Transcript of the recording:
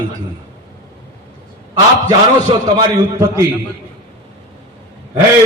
આપ જાણો છો તમારી ઉત્પત્તિ. હે.